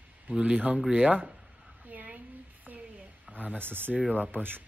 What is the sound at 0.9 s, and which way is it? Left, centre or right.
Speech, right.